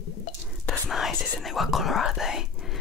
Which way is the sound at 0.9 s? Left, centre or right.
Left.